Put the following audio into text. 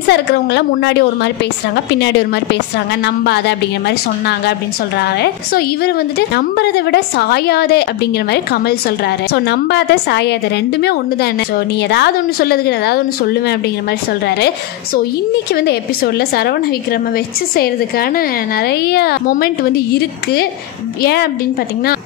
இருக்கிறவங்களாம் முன்னாடி ஒரு மாதிரி பேசுகிறாங்க, பின்னாடி ஒரு மாதிரி பேசுகிறாங்க, நம்பாத அப்படிங்கிற மாதிரி சொன்னாங்க அப்படின்னு சொல்கிறாரு. ஸோ இவர் வந்துட்டு நம்புறதை விட சாயாத அப்படிங்கிற மாதிரி கமல் சொல்கிறாரு. ஸோ நம்பாத சாயாத ரெண்டுமே ஒன்று தானே, ஸோ நீ ஏதாவது ஒன்று சொல்லதுக்கு ஏதாவது ஒன்று சொல்லுவேன் அப்படிங்கிற மாதிரி சொல்கிறாரு. ஸோ இன்னைக்கு வந்து எபிசோடில் சரவண விக்ரம வச்சு செய்கிறதுக்கான நிறைய மொமெண்ட் வந்து இருக்குது. ஏன் அப்படின்னு பார்த்தீங்கன்னா,